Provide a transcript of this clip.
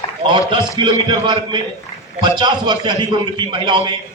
और 10 किलोमीटर वर्ग में 50 वर्ष से अधिक उम्र की महिलाओं में।